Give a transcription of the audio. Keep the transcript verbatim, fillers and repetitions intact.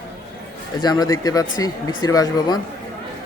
এই যে আমরা দেখতে পাচ্ছি ভিসির বাসভবন।